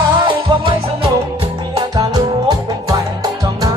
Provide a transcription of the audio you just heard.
ก็ไม่สนุกเมียตาลุกเป็นไฟจ้องหน้า